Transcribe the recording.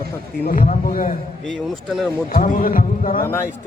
অর্থাৎ 3 দিন। এই অনুষ্ঠানের মধ্য দিয়ে নানা।